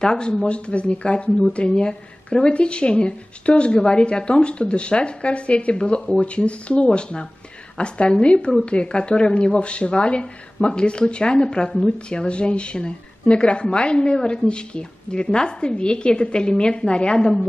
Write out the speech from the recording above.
Также может возникать внутреннее кровотечение. Что ж говорить о том, что дышать в корсете было очень сложно. Остальные пруты, которые в него вшивали, могли случайно проткнуть тело женщины. Накрахмаленные воротнички. В XIX веке этот элемент наряда